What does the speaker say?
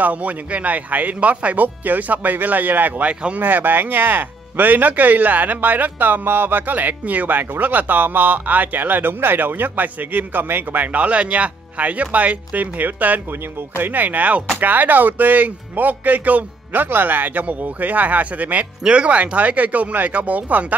Mua những cây này hãy inbox Facebook chứ Shopee với Lazada của bay không hề bán nha. Vì nó kỳ lạ nên bay rất tò mò và có lẽ nhiều bạn cũng rất là tò mò. Ai trả lời đúng đầy đủ nhất bay sẽ ghim comment của bạn đó lên nha. Hãy giúp bay tìm hiểu tên của những vũ khí này nào. Cái đầu tiên, một cây cung rất là lạ trong một vũ khí 22 cm. Như các bạn thấy cây cung này có 4 phần tách.